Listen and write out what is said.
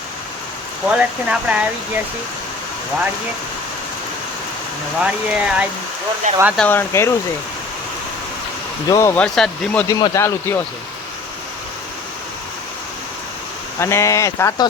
કોલેજથી આપણે આવી ગયા છીએ વાડીએ અને વાડીએ આજ જોરદાર વાતાવરણ કર્યું છે. જો વરસાદ ધીમો ધીમો ચાલુ થયો છે અને સાથો.